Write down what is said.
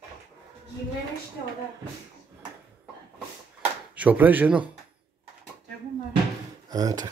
Girmemiş de o da. Šopre, ženo? A, tak.